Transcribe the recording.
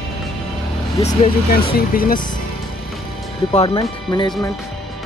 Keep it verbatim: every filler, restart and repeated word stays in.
This way you can see business department, management.